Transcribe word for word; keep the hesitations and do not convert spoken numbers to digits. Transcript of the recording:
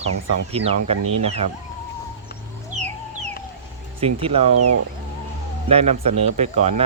ของสองพี่น้องกันนี้นะครับ สิ่งที่เรา ได้นำเสนอไปก่อนหน้า